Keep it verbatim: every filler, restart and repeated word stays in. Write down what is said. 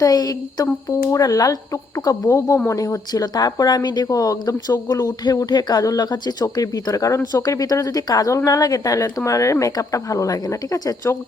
একদম পুরো লাল টুকটুকা বউ বউ মনে হচ্ছিল। তারপর আমি দেখো একদম চোখগুলো উঠে উঠে কাজল লাগাচ্ছি চোখের ভিতরে, কারণ চোখের ভিতরে যদি কাজল না লাগে তাহলে তোমার মেকআপটা ভালো লাগে না, ঠিক আছে? চোখ।